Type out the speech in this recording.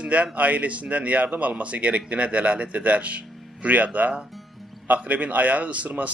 Ailesinden yardım alması gerektiğine delalet eder. Rüyada akrebin ayağı ısırması.